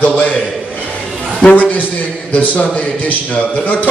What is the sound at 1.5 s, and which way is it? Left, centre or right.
A man's voice, left.